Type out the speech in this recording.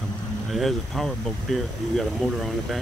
There's a power boat there. You got a motor on the back.